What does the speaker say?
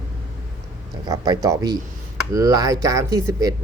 นะครับไปต่อพี่ รายการที่ 11